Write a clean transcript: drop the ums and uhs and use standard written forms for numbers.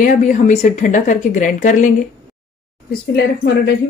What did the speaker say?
अभी हम इसे ठंडा करके ग्राइंड कर लेंगे। बिस्मिल्लाहिर्रहमानिर्रहीम।